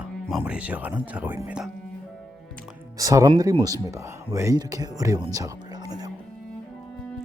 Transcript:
마무리 지어가는 작업입니다. 사람들이 묻습니다. 왜 이렇게 어려운 작업을 하느냐고.